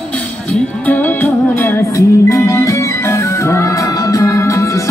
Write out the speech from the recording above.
一道过了心。